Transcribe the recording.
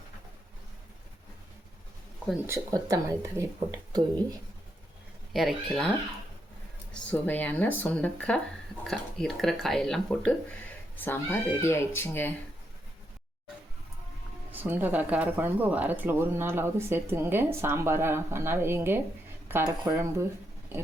கொஞ்சம் கொத்தமல்லி தழை போட்டு தூவி இறக்கலாம். சுவையான சுண்டக்காய் இருக்கிற காயெல்லாம் போட்டு சாம்பார் ரெடி ஆயிடுச்சுங்க. சுண்டக்காய் காரக்குழம்பு வாரத்தில் ஒரு நாளாவது சேர்த்துங்க. சாம்பாராக ஆனால் வைங்க, காரக்குழம்பு.